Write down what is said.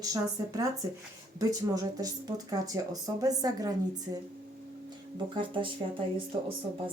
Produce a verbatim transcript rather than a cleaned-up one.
Szansę pracy. Być może też spotkacie osobę z zagranicy, bo karta świata jest to osoba.